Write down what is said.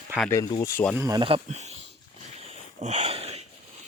พาเดินดูสวนหน่อยนะครับ